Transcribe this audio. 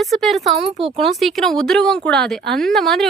பெருசு பெருசாகவும் பூக்கணும், சீக்கிரம் உதிரவும் கூடாது. அந்த மாதிரி.